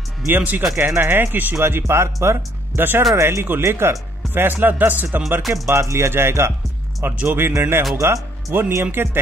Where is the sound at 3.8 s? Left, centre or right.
Right.